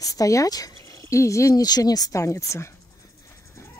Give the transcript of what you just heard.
Стоять, и ей ничего не станется.